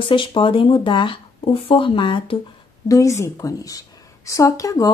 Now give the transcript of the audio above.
Vocês podem mudar o formato dos ícones. Só que agora